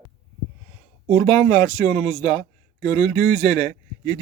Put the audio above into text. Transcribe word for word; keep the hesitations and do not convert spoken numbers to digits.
Urban versiyonumuzda görüldüğü üzere.